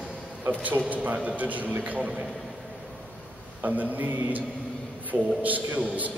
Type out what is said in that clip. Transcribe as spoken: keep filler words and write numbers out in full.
Have talked about the digital economy and the need for skills.